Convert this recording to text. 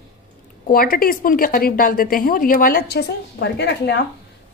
Quarter tea spoon के करीब डाल देते हैं और ये वाला अच्छे से भर के रख लें आप।